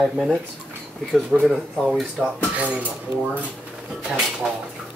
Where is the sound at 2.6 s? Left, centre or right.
Right.